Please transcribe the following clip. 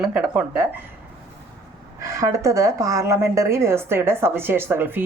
കിടപ്പുണ്ട്. അടുത്തത് പാർലമെന്ററി വ്യവസ്ഥയുടെ സവിശേഷതകൾ.